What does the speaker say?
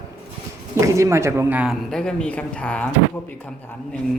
นี่คือที่มาจากโรงงาน แล้วก็มีคำถามที่พบอีกคำถามหนึ่ง